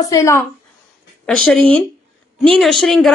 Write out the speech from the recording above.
فاصلة 20، 22 غرام.